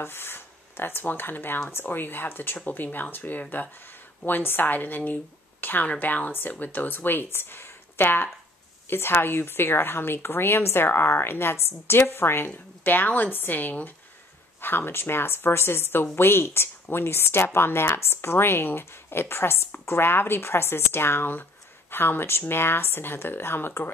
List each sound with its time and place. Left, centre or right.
0.0 s a woman's voice: left
12.4 s a woman's voice: left